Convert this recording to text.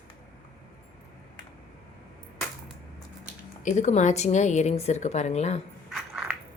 இதுக்கு மேட்சிங்காக இயரிங்ஸ் இருக்குது பாருங்களா.